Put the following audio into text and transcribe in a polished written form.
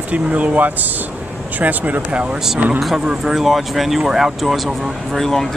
Milliwatts transmitter power, so it'll cover a very large venue or outdoors over a very long